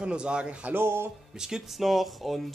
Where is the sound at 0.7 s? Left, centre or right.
Right.